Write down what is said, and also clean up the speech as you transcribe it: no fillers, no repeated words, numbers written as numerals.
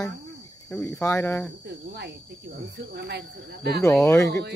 Nó bị phai ra. Từ ngày trưởng sự năm nay sự. Đúng rồi.